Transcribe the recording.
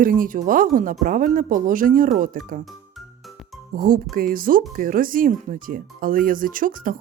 Зверніть увагу на правильне положення ротика. Губки і зубки розімкнуті, але язичок знаходиться.